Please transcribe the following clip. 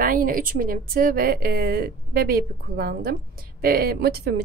Ben yine 3 milim tığ ve bebe ipi kullandım. Ve motifimi